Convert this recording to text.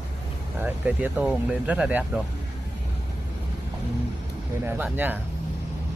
Đấy, cây tía tô cũng lên rất là đẹp rồi. Đây này các bạn nhá.